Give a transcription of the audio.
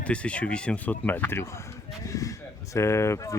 1800 метрів. Це